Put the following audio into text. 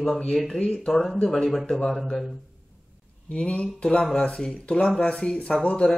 தீபம் ஏற்றி தொடர்ந்து வழிபட்டு வாருங்கள். இனி துலாம் ராசி. துலாம் ராசி சகோதர